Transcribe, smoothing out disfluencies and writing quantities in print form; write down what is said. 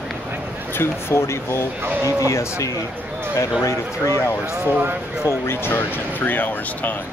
240 volt EVSE at a rate of 3 hours, full recharge in 3 hours time.